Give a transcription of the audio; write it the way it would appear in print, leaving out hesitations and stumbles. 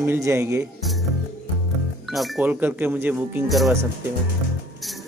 मिल जाएंगे। आप कॉल करके मुझे बुकिंग करवा सकते हो।